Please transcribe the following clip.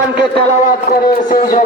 তেলাওয়াত করে সেই।